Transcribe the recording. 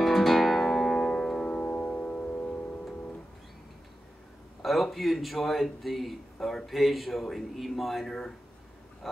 I hope you enjoyed the arpeggio in E minor.